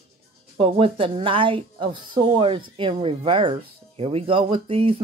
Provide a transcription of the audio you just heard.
But with the Knight of Swords in reverse, here we go with these.